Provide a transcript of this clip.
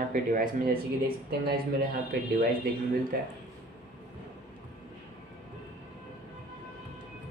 यहाँ पे डिवाइस में जैसे कि देख सकते हैं गाइस, मेरे यहाँ पे डिवाइस देखने को मिलता है।